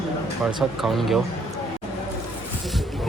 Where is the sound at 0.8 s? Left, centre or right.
Centre.